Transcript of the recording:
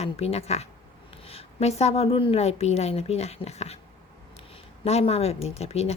พี่นะคะ ไม่ทราบว่ารุ่นอะไรปีอะไรนะพี่นะนะคะ ได้มาแบบนี้จ้ะพี่นะ